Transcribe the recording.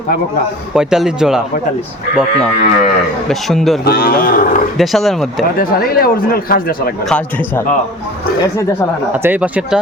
হ্যাঁ, বকনা। 45 জোড়া। 45। বকনা, বেশ সুন্দর গরুগুলো, দেশালের মধ্যে। হ্যাঁ, দেশাল, এগুলো অরিজিনাল খাস দেশাল একবারে। খাস দেশাল। হ্যাঁ, এর চেয়ে দেশাল হয় না। আচ্ছা, এই পাশেরটা?